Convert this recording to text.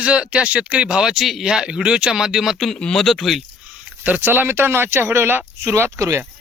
त्या शेतकरी भावाची ह्या व्हिडिओच्या माध्यमातून मदत होईल. तर चला मित्रांनो, आजच्या व्हिडिओला सुरुवात करूया.